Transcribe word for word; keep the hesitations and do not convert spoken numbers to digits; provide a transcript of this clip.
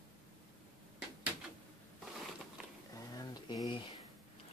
And a